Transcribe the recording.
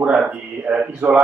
Di isolare.